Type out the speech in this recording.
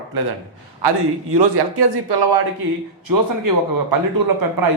లేదండి. అది ఈరోజు ఎల్కేజీ పిల్లవాడికి ట్యూషన్కి ఒక పల్లెటూరులో పంపిన.